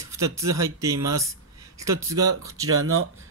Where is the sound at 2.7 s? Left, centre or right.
Right.